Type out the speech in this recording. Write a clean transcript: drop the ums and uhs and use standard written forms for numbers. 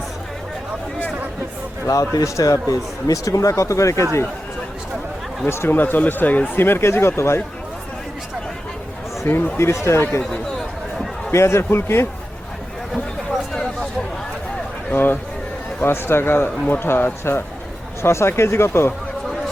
লাউ 30 টাকা পিস। মিষ্টি কুমড়া কত করে কেজি? মিষ্টি কুমড়া 40 টাকা কেজি। সিমের কেজি কত ভাই? সিম 30 টাকা কেজি। পেঁয়াজের ফুল কি? ও, 5 টাকা মোটা। আচ্ছা, শশা কেজি কত?